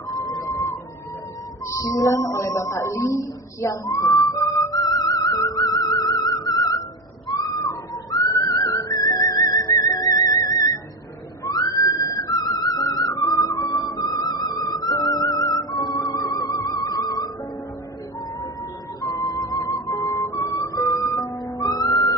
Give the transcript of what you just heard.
Susulan oleh Bapak Lee Hiang Kun.